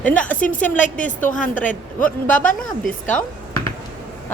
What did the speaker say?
No, same like this, 200. What, Baba no have discount?